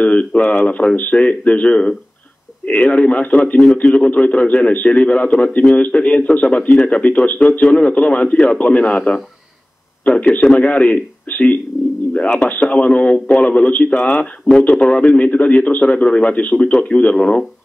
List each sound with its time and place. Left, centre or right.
0.0 s a man's voice: left
10.3 s a man's voice: left
14.0 s speech: centre
14.6 s a man's voice: left